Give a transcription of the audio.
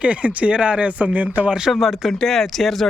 చీర ఆరేస్తుంది. ఇంత వర్షం పడుతుంటే చీర.